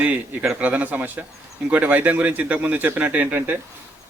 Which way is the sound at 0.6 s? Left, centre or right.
Centre.